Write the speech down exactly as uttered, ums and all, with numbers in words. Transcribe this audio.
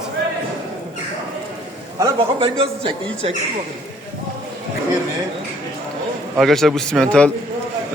Hele bakın beni nasıl çekti? İyi çekti bakın. Arkadaşlar bu simental.